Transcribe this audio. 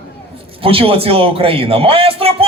Почула ціла Україна. Маестро!